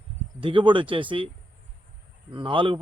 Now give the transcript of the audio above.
దిగుబడి వచ్చేసి 4.